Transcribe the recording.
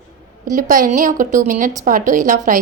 ఉల్లిపాయల్ని ఒక 2 మినిట్స్ పాటు ఇలా ఫ్రై.